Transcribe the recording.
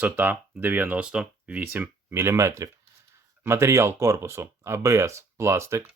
Висота 98 мм. Матеріал корпусу ABS пластик.